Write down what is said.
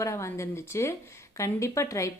வந்துருந்துச்சு. கண்டிப்பாக ட்ரை.